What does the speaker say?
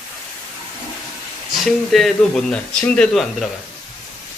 침대도 못 나. 침대도 안 들어가.